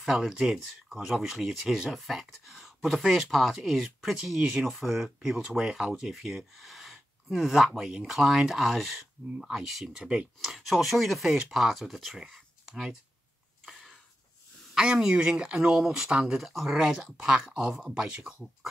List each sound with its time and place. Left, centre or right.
0.0 s speech: centre
10.0 s speech: centre
10.5 s speech: centre
13.7 s a sound: centre
14.7 s speech: centre